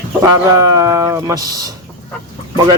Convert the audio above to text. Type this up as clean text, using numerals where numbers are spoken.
Para mas maganda.